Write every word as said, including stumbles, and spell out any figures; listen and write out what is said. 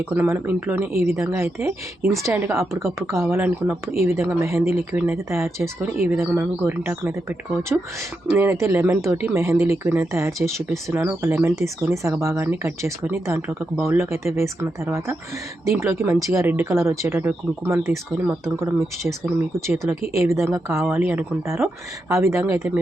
లేకుండా మనం ఇంట్లోనే ఈ విధంగా అయితే ఇన్స్టెంట్గా అప్పటికప్పుడు కావాలనుకున్నప్పుడు ఈ విధంగా మెహందీ లిక్విడ్ని అయితే తయారు చేసుకొని ఈ విధంగా మనం గోరింటాకుని అయితే పెట్టుకోవచ్చు. నేనైతే లెమన్ తోటి మెహందీ లిక్విడ్ అయితే తయారు చేసి చూపిస్తున్నాను. ఒక లెమన్ తీసుకొని సగభాగాన్ని కట్ చేసుకొని దాంట్లో ఒక బౌల్లోకి అయితే వేసుకున్న తర్వాత దీంట్లోకి మంచిగా రెడ్ కలర్ వచ్చేటట్టు కుంకుమను తీసుకొని మొత్తం కూడా మిక్స్ చేసుకొని మీకు చేతులకి ఏ విధంగా కావాలి అనుకుంటారో ఆ విధంగా అయితే.